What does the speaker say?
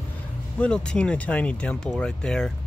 Little teeny tiny dimple right there.